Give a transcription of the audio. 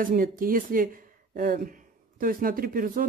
Разметки. Если, то есть на три персоны.